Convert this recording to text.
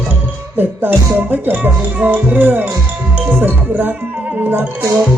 ติดตามชมให้จบอย่างในท้องเรื่องศึกรักนักรบ